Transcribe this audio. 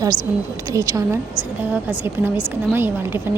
Stars 143 channel. సరదాగా కాసేపు నవ్వేసుకుందామా? ఇవాళ టిఫిన్.